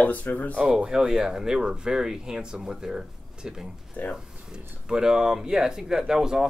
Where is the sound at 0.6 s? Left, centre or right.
Centre.